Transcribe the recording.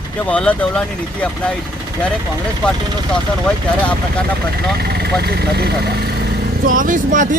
કે વહલા દવલાની નીતિ અપનાવી. જ્યારે કોંગ્રેસ પાર્ટીનું શાસન હોય ત્યારે આ પ્રકારના પ્રશ્નો ઉપસ્થિત નથી થતા. 24માંથી.